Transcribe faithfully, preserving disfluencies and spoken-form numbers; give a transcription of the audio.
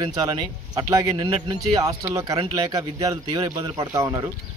అట్లాగే నిన్నటి నుంచి హాస్టల్లో కరెంట్ లేక విద్యార్థులు తీవ్ర ఇబ్బందులు పడతా ఉన్నారు.